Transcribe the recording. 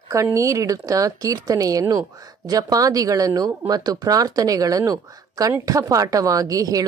ಕಣ್ಣೀರಿಡುತ್ತಾ ಕೀರ್ತನೆಯನ್ನು, ಜಪಾದಿಗಳನ್ನು ಮತ್ತು ಪ್ರಾರ್ಥನೆಗಳನ್ನು ಕಂಠಪಾಠವಾಗಿ ಹೇಳುತ್ತಿದ್ದರು.